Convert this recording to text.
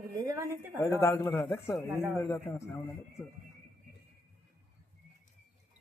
ভুলে যাবা নিতে। ওই তো দাঁতগুলো ধরা দেখছো, ইন্দুর দাঁতের সামনে দেখছো।